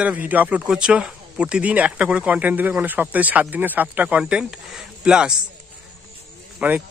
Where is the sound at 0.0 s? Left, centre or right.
Right.